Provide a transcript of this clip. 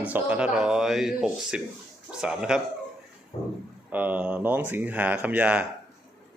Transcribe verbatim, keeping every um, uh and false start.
สองพันห้าร้อยหกสิบสาม นะครับ เอ่อน้องสิงหาคำยา